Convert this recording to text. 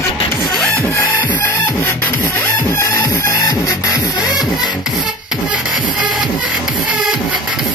(no speech)